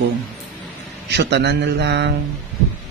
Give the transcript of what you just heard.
Syutanan na lang.